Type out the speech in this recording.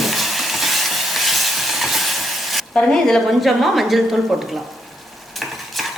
பாருங்கள், இதில் கொஞ்சமாக மஞ்சள் தூள் போட்டுக்கலாம்.